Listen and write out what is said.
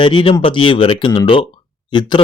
ശരീരം പതിയെ വിറയ്ക്കുന്നുണ്ടോ? ഇത്ര